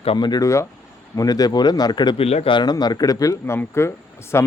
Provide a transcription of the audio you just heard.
Comment ഇടുക. മുന്നത്തെ പോലെ നറുക്കെടുപ്പില്ല, കാരണം നറുക്കെടുപ്പിൽ നമുക്ക് സമയം.